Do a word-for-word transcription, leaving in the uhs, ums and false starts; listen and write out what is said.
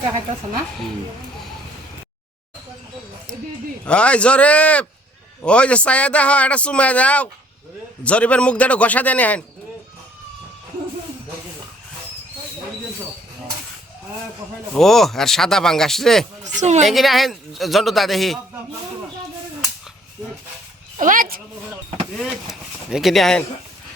খাইতেছ না? ওই জরিপ, ওই যে চায়া দাও, এটা চুমায় দাও। জরিপের মুখ দিয়ে ঘষা দেন হেন। ও আর সাদা পাঙ্গাস রে। এগিয়ে আহেন জন্টু দা দেখি। এগিয়ে আহেন।